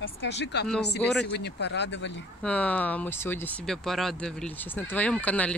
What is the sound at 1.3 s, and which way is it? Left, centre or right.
Speech, left.